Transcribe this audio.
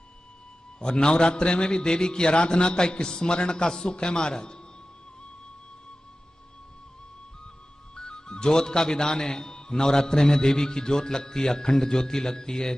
और नवरात्रि में भी देवी की आराधना का एक स्मरण का सुख है महाराज। जोत का विधान है, नवरात्रि में देवी की जोत लगती है, अखंड ज्योति लगती है।